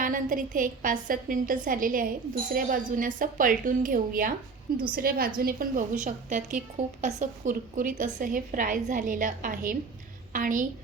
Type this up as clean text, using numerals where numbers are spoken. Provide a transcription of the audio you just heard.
त्यानंतर इथे एक 5-7 मिनटं झालेले आहे. दुसऱ्या बाजूने असं पलटून घेऊया. दुसऱ्या बाजूने पण बघू शकतात की खूप असं कुरकुरीत असं हे फ्राय झालेलं आहे आणि.